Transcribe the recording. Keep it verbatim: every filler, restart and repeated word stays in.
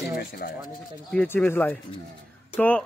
में से लाया। P H E में से लाए। तो।